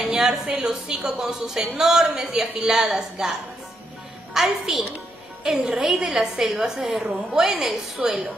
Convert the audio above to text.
Arañarse el hocico con sus enormes y afiladas garras. Al fin, el rey de la selva se derrumbó en el suelo.